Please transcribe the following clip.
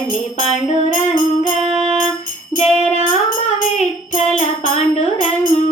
Panduranga, Jaya Rama Vittala Panduranga.